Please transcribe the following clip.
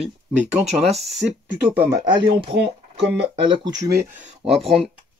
Mais quand il y en a, c'est plutôt pas mal. Allez, on prend, comme à l'accoutumée, on va prendre.